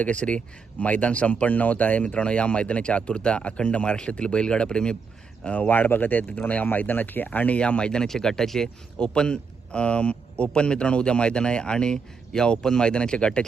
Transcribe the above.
केसरी मैदान संपन्न होत आहे मित्रांनो. या मैदानाची आतुरता अखंड महाराष्ट्रातील बैलगाडा प्रेमी वाट बघत आहेत मित्रांनो या मैदानाची. आणि या मैदानाचे गटाचे ओपन मित्रांनो उद्या मैदान आहे आणि या ओपन मैदानाच्या गटाचे.